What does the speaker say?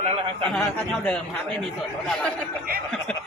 นั้นแหละครับ ก็เท่าเดิมฮะไม่มีส่วนลดอะไร